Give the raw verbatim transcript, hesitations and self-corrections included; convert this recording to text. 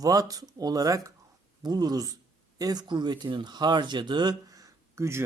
Watt olarak buluruz F kuvvetinin harcadığı gücü.